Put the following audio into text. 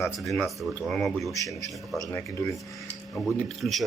Це 12 вольт, воно, мабуть, взагалі нічого не покаже, ніякий дурин. Мабуть, не підключає.